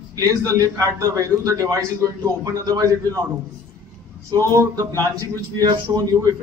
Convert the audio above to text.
Place the lip at the value, the device is going to open, otherwise it will not open. So the blanching which we have shown you, if